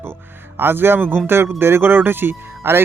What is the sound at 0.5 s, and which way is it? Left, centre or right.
Speech, right.